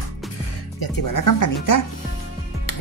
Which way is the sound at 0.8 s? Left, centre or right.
Left.